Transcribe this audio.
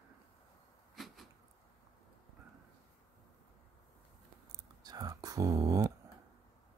자, 9.